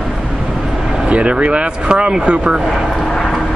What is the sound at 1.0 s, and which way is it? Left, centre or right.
Speech, right.